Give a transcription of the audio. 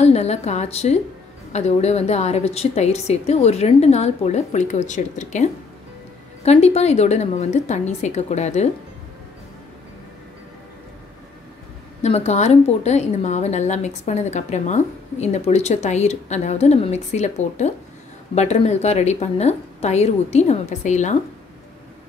நல்லா காய்ச்சி அதோடு வந்து ஆற வச்சு தயிர் சேர்த்து ஒரு 2 நாள் போல் புளிக்க வச்சு எடுத்திருக்கேன். கண்டிப்பாக இதோடு நம்ம வந்து தண்ணி சேர்க்கக்கூடாது. நம்ம காரம் போட்டு இந்த மாவை நல்லா மிக்ஸ் பண்ணதுக்கப்புறமா இந்த புளிச்ச தயிர், அதாவது நம்ம மிக்சியில் போட்டு பட்டர் மில்காக ரெடி பண்ண தயிர் ஊற்றி நம்ம பிசையலாம்.